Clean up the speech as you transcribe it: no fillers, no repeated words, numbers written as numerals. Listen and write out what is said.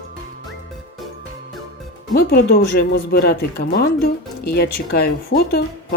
Ми продовжуємо збирати команду, і я чекаю фото.